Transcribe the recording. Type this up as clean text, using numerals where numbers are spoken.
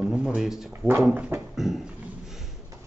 Număr, este quorum.